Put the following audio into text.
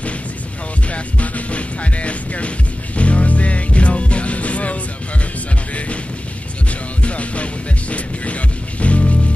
See some hoes pass by them little tight ass skirts. You know what I'm saying? Get old some hoes. What's up, Herb? What's up, Big? What's up, Charlie? What's up, Cole, with that shit? Here we go.